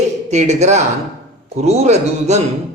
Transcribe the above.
தேடுகிறான் குரூர தூதன்.